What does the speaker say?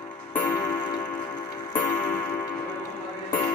(no speech)